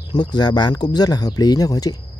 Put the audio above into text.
Mức giá bán cũng rất là hợp lý nha quý anh chị.